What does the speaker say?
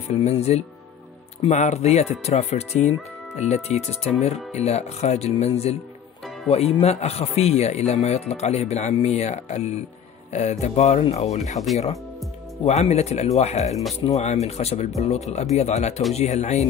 في المنزل مع أرضيات الترافرتين التي تستمر إلى خارج المنزل، وإيماء خفية إلى ما يطلق عليه بالعامية the barn أو الحظيرة. وعملت الألواح المصنوعة من خشب البلوط الأبيض على توجيه العين.